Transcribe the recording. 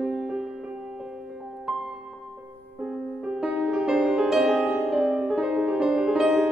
(no speech)